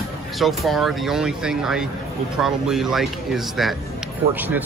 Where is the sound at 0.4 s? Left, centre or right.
Centre.